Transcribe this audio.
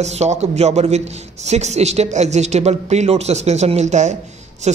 Shock absorber with 6 step adjustable preload suspension मिलता है।